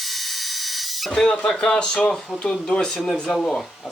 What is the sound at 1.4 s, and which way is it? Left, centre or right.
Speech, centre.